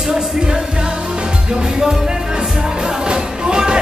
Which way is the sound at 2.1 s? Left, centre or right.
Right.